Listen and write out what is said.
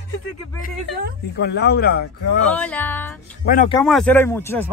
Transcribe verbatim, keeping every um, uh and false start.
Qué pereza. Y con Laura. ¿Cómo vas? Hola. Bueno, ¿qué vamos a hacer hoy, muchachas?